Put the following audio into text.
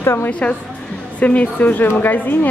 Мы сейчас все вместе уже в магазине.